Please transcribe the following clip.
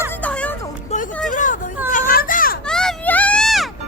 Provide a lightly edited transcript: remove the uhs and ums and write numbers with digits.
나 헤어져. 너 이거 들어. 너 이거 가자. 아, 미안해.